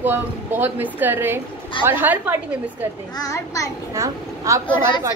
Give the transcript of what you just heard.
को हम बहुत मिस कर रहे हैं और हर पार्टी में मिस करते हैं। हाँ, हर पार्टी। हाँ, आपको हर पार्टी।